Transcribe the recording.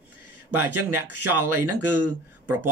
បាទអញ្ចឹងអ្នកខ្យល់អីហ្នឹងគឺប្រព័ន្ធ។